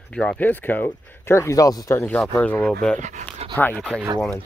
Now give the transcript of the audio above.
drop his coat. Turkey's also starting to drop hers a little bit. Hi, you crazy woman.